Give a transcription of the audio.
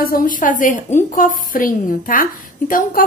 Nós vamos fazer um cofrinho, tá? Então, um